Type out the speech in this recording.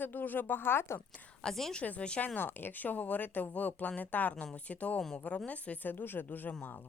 Це дуже багато, а з іншої, звичайно, якщо говорити в планетарному світовому виробництві, це дуже-дуже мало.